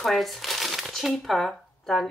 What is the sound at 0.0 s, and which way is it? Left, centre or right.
Speech, centre.